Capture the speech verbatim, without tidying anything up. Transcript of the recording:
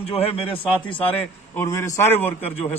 जो है मेरे साथी सारे और मेरे सारे वर्कर जो है।